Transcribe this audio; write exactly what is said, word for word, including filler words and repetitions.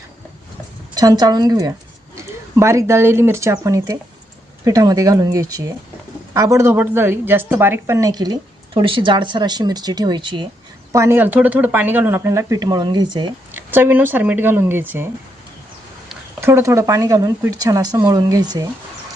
छान चाळून घेऊया. बारीक दळलेली मिरची आपण इथे पिठामध्ये घालून घ्यायची आहे. आबडधोबड दळली, जास्त बारीक पण नाही केली, थोडीशी जाडसर अशी मिरची ठेवायची आहे. पाणी घाल थोडं थोडं पाणी घालून आपल्याला पीठ मळून घ्यायचं आहे. चवीनुसार मीठ घालून घ्यायचं आहे. थोडं थोडं पाणी घालून पीठ छान असं मळून घ्यायचं आहे.